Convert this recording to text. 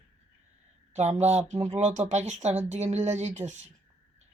তো আমরা মূলত পাকিস্তানের দিকে মিলে যাইতেছি।